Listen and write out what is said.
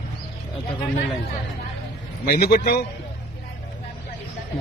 అంటే 2 నెలలు అయింది సార్. మరి ఎందుకు కొట్టినావు?